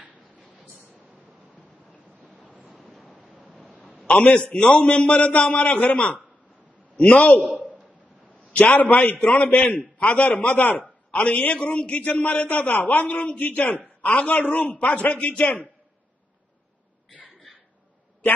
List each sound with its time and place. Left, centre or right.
3.2 s waves: right
4.4 s a man's voice: left
7.0 s a man's voice: left
7.4 s a sound: right
8.7 s a man's voice: left
11.1 s a man's voice: left
11.9 s a man's voice: left